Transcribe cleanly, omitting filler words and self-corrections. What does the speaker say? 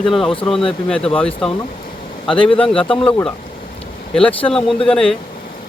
అవసరం ఉందని చెప్పి మేమైతే భావిస్తూ ఉన్నాం. అదేవిధంగా గతంలో కూడా ఎలక్షన్ల ముందుగానే